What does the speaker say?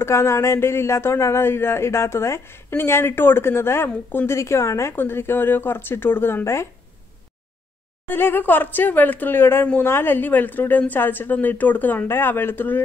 കൊടുക്കാവുന്നതാണ്. എന്റെ കയ്യിൽ ഇല്ലാത്തതുകൊണ്ടാണ് അത് ഇടാത്തത്. ഇനി ഞാൻ ഇട്ട് കൊടുക്കുന്നത് കുന്തിരിക്കമാണ്. കുന്തിരിക്കം ഒരു കുറച്ച് ഇട്ട് കൊടുക്കുന്നുണ്ട്. അതിലേക്ക് കുറച്ച് വെളുത്തുള്ളിയുടെ 3-4 അല്ലി വെളുത്തുള്ളി ഒന്ന് ചതച്ചിട്ടൊന്ന് ഇട്ട് കൊടുക്കുന്നുണ്ട്. ആ വെളുത്തുള്ളി.